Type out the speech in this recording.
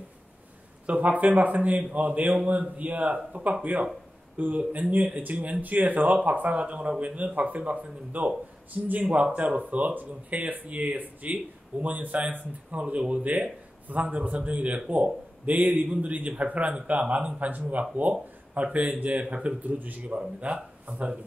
그래서 박수현 박사님 내용은 이하 똑같고요. 그 NU, 지금 NTU에서 박사과정을 하고 있는 박수현 박사님도 신진과학자로서 지금 KSEASG Women in Science and Technology Award의 수상자로 선정이 되었고, 내일 이분들이 이제 발표를 하니까 많은 관심을 갖고 발표를 들어주시기 바랍니다. 감사드립니다.